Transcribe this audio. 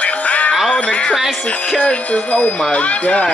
All the classic characters. Oh my god.